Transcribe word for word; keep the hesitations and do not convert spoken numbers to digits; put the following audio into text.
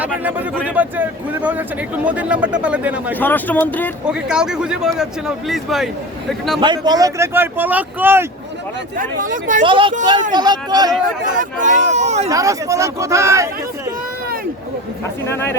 আপনার নাম্বার তো খুঁজে পাচ্ছে খুঁজে পাওয়া যাচ্ছে না, একটু মোদির নাম্বারটা পালে দেন আমাকে। স্বরাষ্ট্রমন্ত্রীর। ওকে কাউকে খুঁজে পাওয়া যাচ্ছে না, প্লিজ ভাই একটু নাম্বার। ভাই পলক রে কই, পলক কই, পলক কই, পলক কই, জারজ পলক কোথায়? হাসিনা নাই।